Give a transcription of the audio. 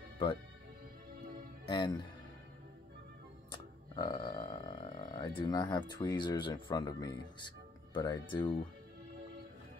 And I do not have tweezers in front of me, but I do.